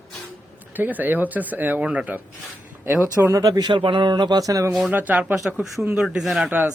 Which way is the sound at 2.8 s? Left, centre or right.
Right.